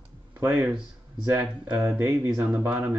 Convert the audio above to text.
Players, Zach Davies on the bottom.